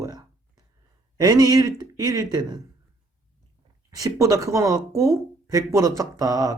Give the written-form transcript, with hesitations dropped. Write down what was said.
거야. n이 1일 때는 10보다 크거나 같고 100보다 작다.